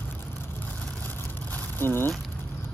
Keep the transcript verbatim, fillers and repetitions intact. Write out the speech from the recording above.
Ini.